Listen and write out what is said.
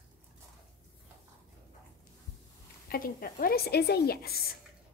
I think that lettuce is a yes.